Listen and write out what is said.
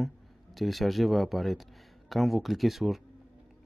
Télécharger va apparaître. Quand vous cliquez sur